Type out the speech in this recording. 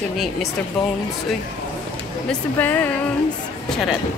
Ni Mr. Bones. Uy. Mr. Bones. Charot.